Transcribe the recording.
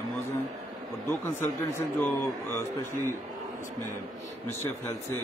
हैं और 2 कंसल्टेंट्स हैं जो स्पेशली इसमें ministry of health से।